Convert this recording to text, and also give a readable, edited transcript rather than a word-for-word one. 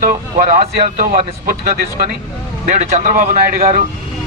వారి ఆశయాలతో వారిని స్ఫూర్తిగా తీసుకొని నేడు చంద్రబాబు నాయుడు గారు.